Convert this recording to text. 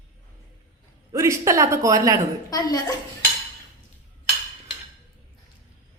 ഒരു ഇഷ്ടമല്ലാത്ത കോരലാണത്. അല്ല.